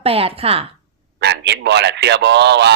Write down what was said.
8 ค่ะ นั่นเห็นบ่ล่ะ เชื่อบ่ว่